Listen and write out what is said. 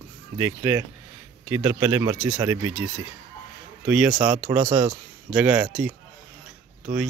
देखते हैं कि इधर पहले मिर्ची सारी बीजी थी, तो ये साथ थोड़ा सा जगह है थी। तो।